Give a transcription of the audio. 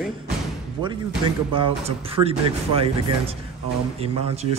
What do you think about a pretty big fight against Eimantas